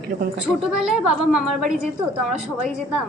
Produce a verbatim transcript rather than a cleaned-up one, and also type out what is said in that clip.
কিরকম কাটে? ছোটবেলায় বাবা মামার বাড়ি যেত, তো আমরা সবাই যেতাম।